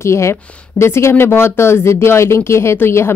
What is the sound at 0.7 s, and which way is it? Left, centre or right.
Speech, left.